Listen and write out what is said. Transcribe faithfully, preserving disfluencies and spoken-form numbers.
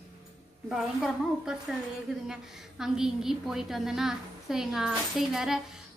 பயங்கரமாக உப்பச வேகுதுங்க. அங்கேயும் இங்கேயும் போயிட்டு வந்தேன்னா, ஸோ எங்கள் அத்தை வேறு.